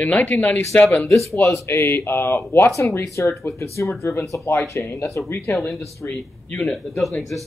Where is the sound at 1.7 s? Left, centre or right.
Left.